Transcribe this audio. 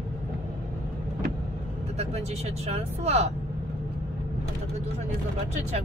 To tak będzie się trzęsło. To wy dużo nie zobaczycie, jak